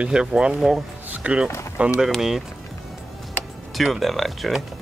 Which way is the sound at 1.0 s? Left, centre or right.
Right.